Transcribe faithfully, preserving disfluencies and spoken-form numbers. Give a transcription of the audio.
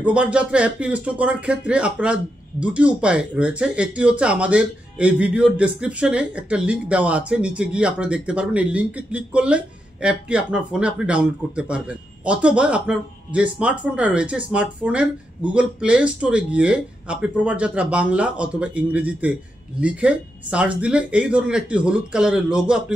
প্রবাস যাত্রা অ্যাপটি ইনস্টল করার ক্ষেত্রে আপনারা দুটি উপায় রয়েছে। একটি হচ্ছে আমাদের এই ভিডিওর ডেসক্রিপশনে একটা লিঙ্ক দেওয়া আছে, নিচে গিয়ে আপনারা দেখতে পারবেন। এই লিঙ্কে ক্লিক করলে অ্যাপটি আপনার ফোনে আপনি ডাউনলোড করতে পারবেন, অথবা আপনার যে স্মার্টফোনটা রয়েছে স্মার্টফোনের গুগল প্লে স্টোরে গিয়ে আপনি প্রবাস যাত্রা বাংলা অথবা ইংরেজিতে লিখে সার্চ দিলে এই ধরনের একটি হলুদ কালারের লোগো আপনি।